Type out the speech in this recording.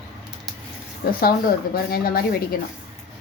Sound வருது பாருங்கள், இந்த மாதிரி வெடிக்கணும்.